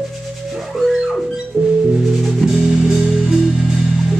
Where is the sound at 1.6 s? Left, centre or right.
Centre.